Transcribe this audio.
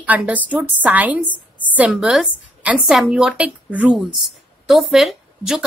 Understood signs, symbols and semiotic rules. तो फिर जो